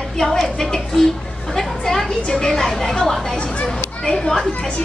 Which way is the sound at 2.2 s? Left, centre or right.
Left.